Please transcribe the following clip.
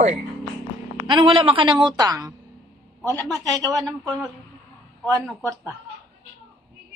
Anong wala man ka ng utang? Wala man kay kawan naman ko kuan ng kwarta.